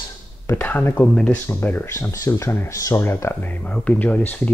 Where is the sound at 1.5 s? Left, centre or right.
Left.